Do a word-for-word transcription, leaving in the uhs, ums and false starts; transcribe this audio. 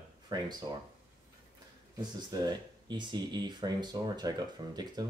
Frame saw. This is the E C E frame saw, which I got from Dictum.